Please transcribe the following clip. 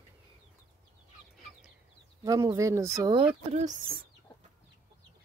Vamos ver nos outros.